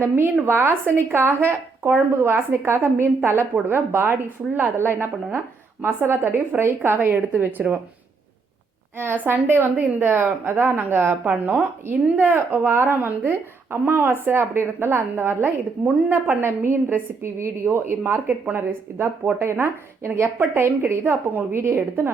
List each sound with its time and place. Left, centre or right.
0.0 s a woman's voice: right
3.2 s a woman's voice: right
9.0 s a woman's voice: right
12.0 s speech: right
12.3 s a woman's voice: right